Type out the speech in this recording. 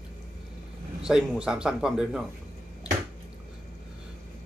ใส่หมูสามชั้นพร้อมเด้อพี่น้อง